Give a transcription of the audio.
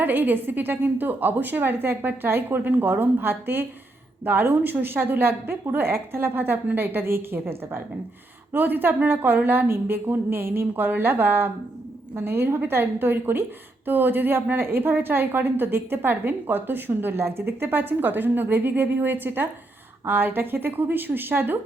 আর এই রেসিপিটা কিন্তু অবশ্যই বাড়িতে একবার ট্রাই করবেন। গরম ভাতে দারুণ সুস্বাদু লাগবে, পুরো এক থালা ভাত আপনারা এটা দিয়ে খেয়ে ফেলতে পারবেন। রোজই তো আপনারা করলা, নিম বেগুন, নিম করলা বা মানে এইভাবে তাই তৈরি করি। তো যদি আপনারা এভাবে ট্রাই করেন তো দেখতে পারবেন কত সুন্দর লাগছে। দেখতে পাচ্ছেন কত সুন্দর গ্রেভি গ্রেভি হয়েছে এটা, আর এটা খেতে খুবই সুস্বাদু।